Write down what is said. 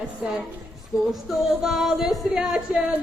Скуштували свячену.